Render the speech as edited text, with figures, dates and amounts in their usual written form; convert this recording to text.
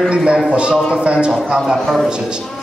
Meant for self-defense or combat purposes.